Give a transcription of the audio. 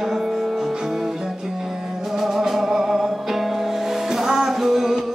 吐くだけど。